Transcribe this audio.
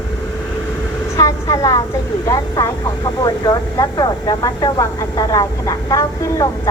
ชานชาลาจะอยู่ด้านซ้ายของขบวนรถ และโปรดระมัดระวังอันตรายขณะก้าวขึ้นลงจาก